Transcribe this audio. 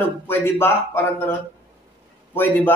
Pwede ba? Parang gano'n. Pwede ba?